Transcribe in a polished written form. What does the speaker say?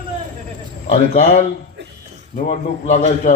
आणि काल निवडणूक लागायच्या.